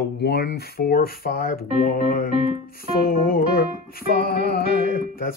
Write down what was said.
1, 4, 5, 1, 4, 5. That's